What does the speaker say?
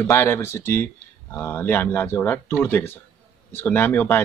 Biodiversity ले हामीलाई आज एउटा टुर दिएको छ। यसको नामै हो।